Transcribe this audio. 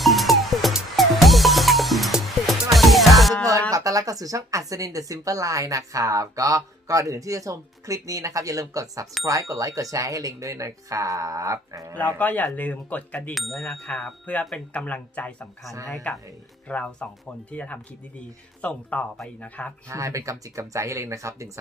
สวัสดีครับทุกคนขอต้อนรับเข้าสู่ช่องอัศนิน The Simple Line นะครับ ก็ก่อนอื่นที่จะชมคลิปนี้นะครับ อย่าลืมกด subscribe กดไลค์กดแชร์ให้เล้งด้วยนะครับ แล้วก็อย่าลืมกดกระดิ่งด้วยนะครับ เพื่อเป็นกำลังใจสำคัญให้กับเราสองคนที่จะทำคลิปดีๆ ส่งต่อไปอีกนะครับ ใช่เป็นกำจิตกำใจให้เล้งนะครับหนึ่ง